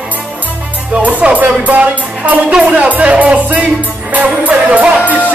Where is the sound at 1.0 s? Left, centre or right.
Right.